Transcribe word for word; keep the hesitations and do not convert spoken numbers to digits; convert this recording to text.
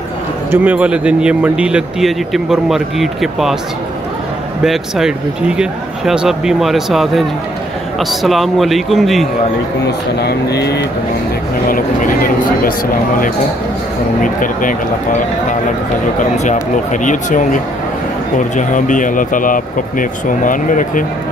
जुम्मे वाले दिन ये मंडी लगती है जी टिम्बर मार्केट के पास बैक साइड में, ठीक है। शाह साहब भी हमारे साथ हैं जी। अस्सलाम वालेकुम जी। वालेकुम अस्सलाम जी। तमाम देखने वालों को मेरी तरफ से अस्सलाम वालेकुम। और उम्मीद करते हैं कि अल्लाह ताला के फज़ल करम से आप लोग खैरियत से होंगे और जहाँ भी अल्लाह ताला आपको अपने हिफ्ज़ व अमान में रखे।